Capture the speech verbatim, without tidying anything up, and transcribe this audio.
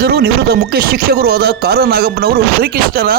ನಿವೃತ್ತ ಮುಖ್ಯ ಶಿಕ್ಷಕರು ಆದ ಕಾರ ನಾಗಪ್ಪನವರು ಶ್ರೀಕೃಷ್ಣನ.